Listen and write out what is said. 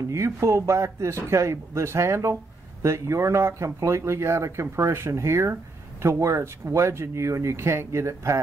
You pull back this cable, this handle, that you're not completely out of compression here to where it's wedging you and you can't get it past.